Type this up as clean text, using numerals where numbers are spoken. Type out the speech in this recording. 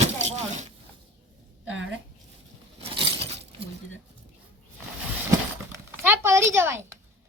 તારે. સાહેબ, પલળી જવાય.